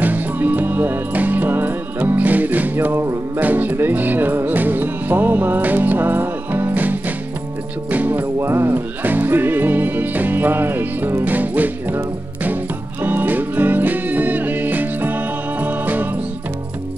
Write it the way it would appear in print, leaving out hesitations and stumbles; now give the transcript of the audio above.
To be that kind, I'm trading your imagination for my time. It took me quite a while to feel the surprise of waking up in the east.